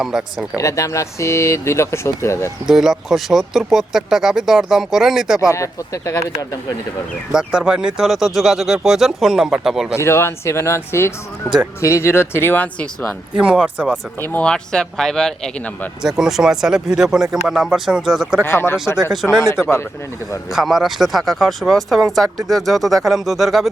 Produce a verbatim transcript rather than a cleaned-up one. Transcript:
দাম রাখছেন কেমন? এটার দাম রাখছি দুই লক্ষ সত্তর হাজার। দুই লক্ষ সত্তর। প্রত্যেকটা গাভী দরদাম করে নিতে পারবে। হ্যাঁ, প্রত্যেকটা গাভী দরদাম করে নিতে পারবে। ডাক্তার ভাই, নিতে হলে তো যোগাযোগের প্রয়োজন, ফোন নাম্বারটা বলবেন। Zero one seven one six G three zero three one six one. Imo WhatsApp আছে তো? ইমো, হোয়াটসঅ্যাপ, ভাইবার একই নাম্বার। যে কোনো সময় চাইলে ভিডিও ফোনে কিংবা নাম্বার সঙ্গে যোগাযোগ করে খামার এসে দেখে শুনে নিতে পারবে। শুনে নিতে পারবে। খামার আসলে থাকা খাওয়ার সুব্যবস্থা এবং চারটি যেহেতু দেখালাম দুধের গাভী।